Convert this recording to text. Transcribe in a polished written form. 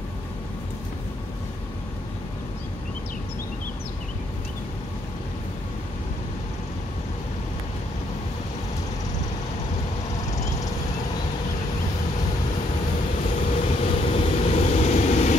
(no speech)